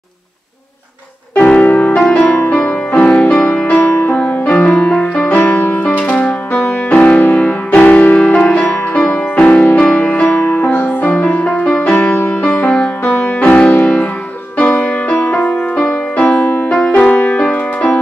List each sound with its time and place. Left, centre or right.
1.3 s music: left
3.8 s music: left
7.0 s music: left
11.6 s music: centre
11.9 s music: left
12.6 s music: centre